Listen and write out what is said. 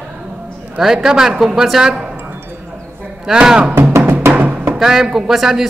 Đấy, các bạn cùng quan sát. Nào, các em cùng quan sát như.